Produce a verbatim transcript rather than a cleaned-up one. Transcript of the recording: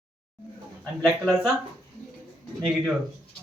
आणि ब्लॅक कलरचा निगेटिव्ह.